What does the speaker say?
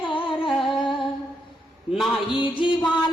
नाही जीवाला.